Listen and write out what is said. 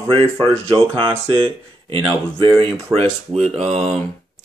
Very first Joconde set, and I was very impressed with